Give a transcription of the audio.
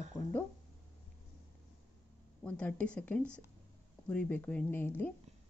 ಹಾಕ್ಕೊಂಡು ಒಂದು 30 ಸೆಕೆಂಡ್ಸ್ ಹುರಿಬೇಕು ಎಣ್ಣೆಯಲ್ಲಿ.